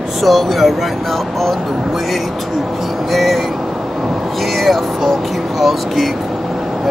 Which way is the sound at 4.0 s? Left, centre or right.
Right.